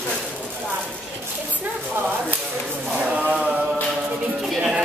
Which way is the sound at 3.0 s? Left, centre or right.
Right.